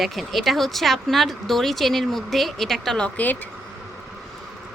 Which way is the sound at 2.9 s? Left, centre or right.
Centre.